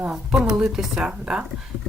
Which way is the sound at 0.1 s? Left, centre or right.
Centre.